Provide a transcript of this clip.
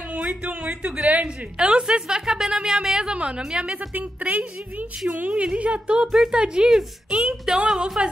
Muito, muito grande. Eu não sei se vai caber na minha mesa, mano. A minha mesa tem 3 de 21 e eles já estão apertadinhos. Então eu vou fazer